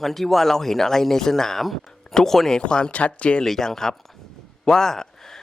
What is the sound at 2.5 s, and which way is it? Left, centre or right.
Speech, left.